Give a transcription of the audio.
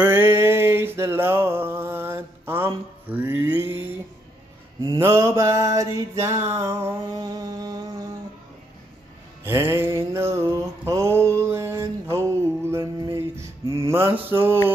Praise the Lord, I'm free. Nobody down. Ain't no holding me. My soul.